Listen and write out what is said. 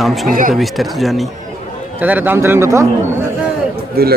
দাম সম্পর্কে বিস্তারিত জানি। চাচার দাম চাইলেন কত? 2 লাখ।